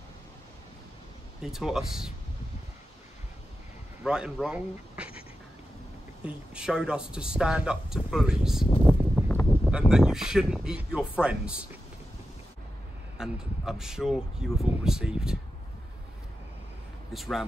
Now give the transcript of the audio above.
He taught us right and wrong. He showed us to stand up to bullies and that you shouldn't eat your friends. And I'm sure you have all received this round.